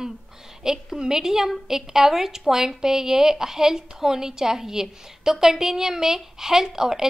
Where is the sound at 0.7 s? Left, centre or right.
Centre.